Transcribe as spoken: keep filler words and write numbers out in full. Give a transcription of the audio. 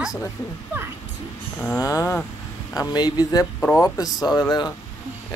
Isso, né, filha? Ah, a Mavis é pró, pessoal. Ela é,